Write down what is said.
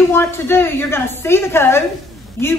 Want to do, you're going to see the code. You